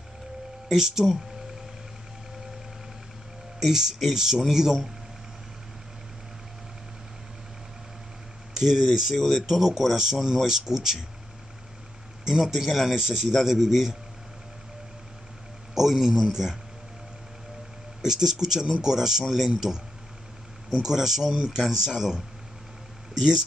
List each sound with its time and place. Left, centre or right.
0.7 s a man's voice: centre
3.5 s a man's voice: centre
8.5 s a man's voice: centre
9.1 s speech: centre
9.5 s a man's voice: centre
12.3 s a man's voice: centre
15.7 s a man's voice: centre
18.0 s a man's voice: centre
20.7 s a man's voice: centre